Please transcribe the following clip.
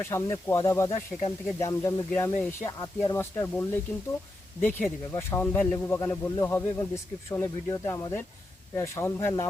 সামনে কোয়াদা বাজার, সেখান থেকে জামজামি গ্রামে এসে আতিয়ার মাস্টার বললেই কিন্তু দেখিয়ে দিবে, বা শাওন ভাইয়ের লেবু বাগানে বললেও হবে। এবং ডিসক্রিপশনে ভিডিওতে আমাদের শাওন ভাইয়ের নাম।